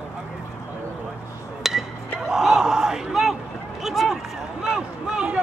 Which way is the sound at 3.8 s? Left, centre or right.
Centre.